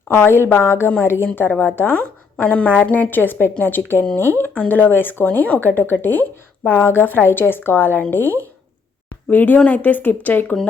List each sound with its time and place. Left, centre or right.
0.1 s speech: left
1.4 s a woman's voice: left
9.3 s a woman's voice: left